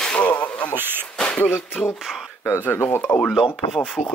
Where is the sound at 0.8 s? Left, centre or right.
Right.